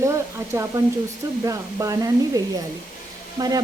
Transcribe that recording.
ఆ చేపను చూస్తూ బాణాన్ని వెయ్యాలి. మరి ఆ